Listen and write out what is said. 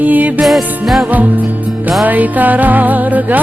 Bəs nə vaxt qaytarar?